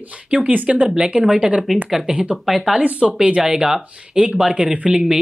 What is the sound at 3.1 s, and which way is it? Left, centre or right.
Speech, centre.